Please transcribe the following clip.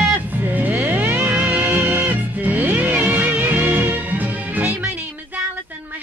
Hey, my name is Alice and my